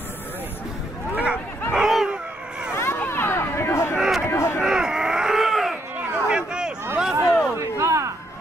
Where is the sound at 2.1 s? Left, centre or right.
Centre.